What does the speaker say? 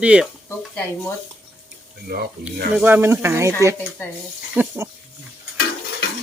ดิ ตกใจหมด เนาะคุณ นึกว่ามันหายเตี้ย ไปใส่